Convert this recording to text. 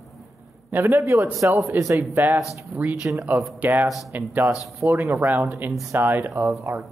Now, the nebula itself is a vast region of gas and dust floating around inside of our